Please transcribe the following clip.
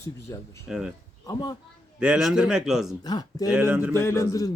Güzeldir. Evet. Ama Değerlendirmek lazım. Ha, Değerlendirmek lazım.